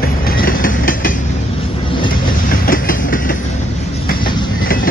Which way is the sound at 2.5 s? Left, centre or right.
Left.